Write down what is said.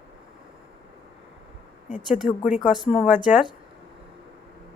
হচ্ছে ধূপগুড়ি কসমো বাজার।